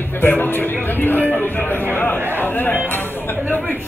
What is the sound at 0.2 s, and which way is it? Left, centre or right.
A man's voice, left.